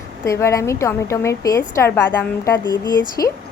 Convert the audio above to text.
তো এবার আমি টমেটোমের পেস্ট আর বাদামটা দিয়ে দিয়েছি।